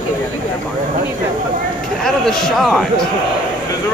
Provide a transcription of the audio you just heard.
Get out of the shot.